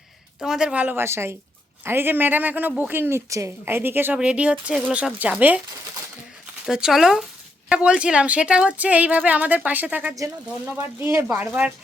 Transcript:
তোমাদের ভালোবাসাই। আর এই যে ম্যাডাম এখনও বুকিং নিচ্ছে, এইদিকে সব রেডি হচ্ছে, এগুলো সব যাবে। তো চলো, বলছিলাম সেটা হচ্ছে এইভাবে আমাদের পাশে থাকার জন্য ধন্যবাদ দিয়ে বারবার।